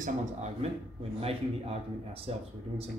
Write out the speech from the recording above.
Someone's argument, we're making the argument ourselves. We're doing some